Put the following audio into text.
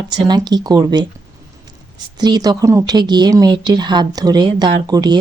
পারছে না কি করবে। স্ত্রী তখন উঠে গিয়ে মেয়েটির হাত ধরে দাঁড় করিয়ে।